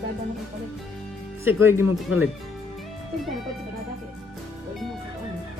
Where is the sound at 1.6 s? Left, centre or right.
Centre.